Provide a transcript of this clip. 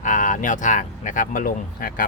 แนวทางนะครับมาลงกับ